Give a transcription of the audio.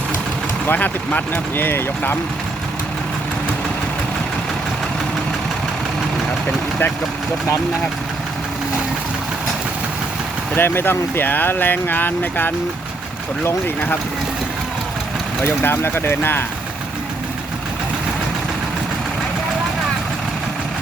150 มัดนะครับนี่ยกดำ นะครับเป็นอีแต๊กยกดำนะครับ จะได้ไม่ต้องเสียแรงงานในการ ขนลงอีกนะครับ พอยกดำแล้วก็เดินหน้า